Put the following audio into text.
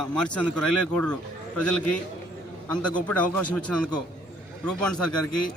మార్చినందుకు railway Koduru ప్రజలకి అంత గొప్పటి అవకాశం ఇచ్చినందుకు రూపాన్ సార్ గారికి.